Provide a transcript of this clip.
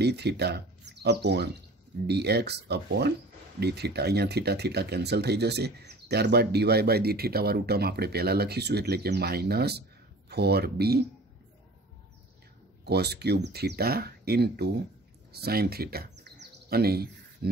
D theta upon dx upon d theta. અહીંયા theta theta cancel થઈ જશે. ત્યારબાદ DY by D થીટાવાળું term આપણે પહેલાં લખીશું, એટલે કે minus four b cos cube theta into sine theta અને.